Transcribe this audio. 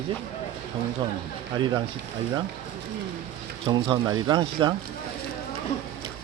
정선 아리랑 정선 아리랑 시장.